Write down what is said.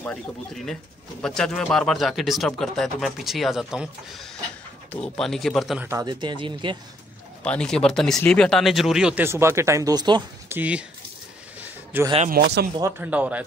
हमारी कबूतरी ने। तो बच्चा जो है बार बार जाके डिस्टर्ब करता है, तो मैं पीछे ही आ जाता हूँ। तो पानी के बर्तन हटा देते हैं जी इनके। पानी के बर्तन इसलिए भी हटाने ज़रूरी होते हैं सुबह के टाइम दोस्तों कि जो है मौसम बहुत ठंडा हो रहा है।